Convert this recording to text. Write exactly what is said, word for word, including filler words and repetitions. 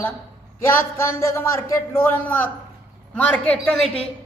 की आज कांद्याचं market loan market committee.